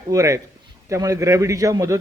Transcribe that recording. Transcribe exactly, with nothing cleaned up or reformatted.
वर आहेत, त्यामुळे ग्रॅव्हिटीच्या मदत.